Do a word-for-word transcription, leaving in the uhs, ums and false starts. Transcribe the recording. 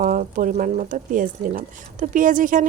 পরিমাণ মতো পেঁয়াজ নিলাম। তো পেঁয়াজ এখানে।